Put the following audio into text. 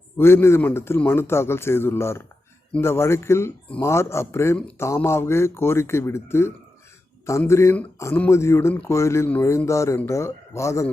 உயர்நீதிமன்றத்தில் மனு தாக்கல் செய்துள்ளார். இந்த வழக்கில் மார் அப்ரேம் தாமாகவே கோரிக்கை விடுத்து தந்திரியின் அனுமதியுடன் கோயிலில் நுழைந்தார் என்ற வாதங்கள்.